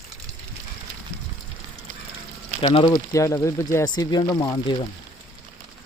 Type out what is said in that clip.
കിണർ കുത്തിയാൽ അതിപ്പോൾ JCB കൊണ്ട് മാന്തിയതാണ്.